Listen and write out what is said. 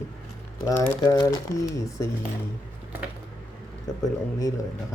รายการที่สี่ จะเป็นองค์นี้เลยนะครับ